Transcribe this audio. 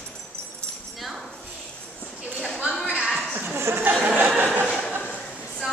No? Okay, we have one more act.